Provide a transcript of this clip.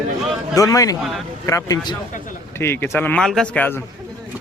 2 महिने क्राफ्टिंगचे. ठीक आहे, चला. माल कस काय अजून?